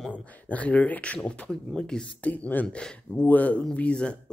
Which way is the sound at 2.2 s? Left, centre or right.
Left.